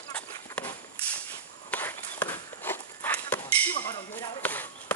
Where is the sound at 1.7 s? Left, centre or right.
Centre.